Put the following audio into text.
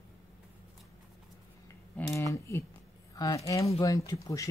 And I am going to push